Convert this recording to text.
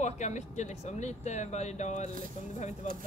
Åka mycket liksom, lite varje dag eller liksom, det behöver inte vara.